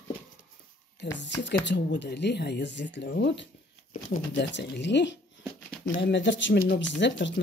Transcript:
الزيت كتهود عليه، ها هي الزيت العود هودات عليه، ما درتش منه بزاف، درت.